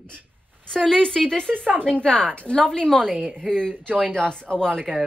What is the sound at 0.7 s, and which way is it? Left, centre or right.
Speech, left.